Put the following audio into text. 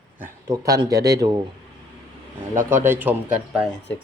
ทุกท่านจะได้ดู แล้วก็ได้ชมกันไปศึก